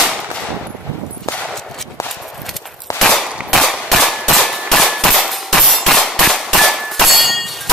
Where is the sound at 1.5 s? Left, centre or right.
Centre.